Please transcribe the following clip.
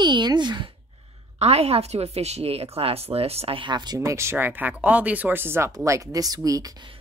Means I have to officiate a class list. I have to make sure I pack all these horses up like this week.